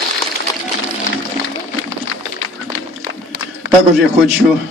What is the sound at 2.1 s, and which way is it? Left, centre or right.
Run, left.